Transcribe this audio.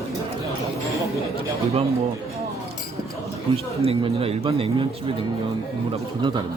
일반 뭐 분식집 냉면이나 일반 냉면집의 냉면 국물하고 전혀 다릅니다.